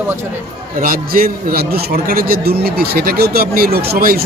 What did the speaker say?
বছরের। রাজ্য সরকারের যে দুর্নীতি, সেটাকেও তো আপনি লোকসভায়।